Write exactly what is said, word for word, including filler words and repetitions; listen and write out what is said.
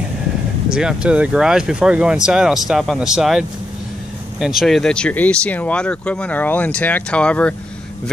As I get up to the garage, before we go inside, I'll stop on the side and show you that your A C and water equipment are all intact. However,